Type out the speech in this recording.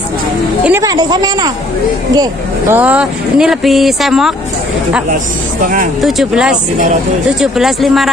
Ini Pak, dari sampean ah? Nggih. Oh, ini lebih semok. 17,5. 17 17.500.